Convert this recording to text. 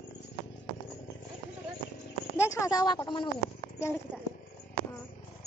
Beng thangsa wa kotorma nang. Beng rikha.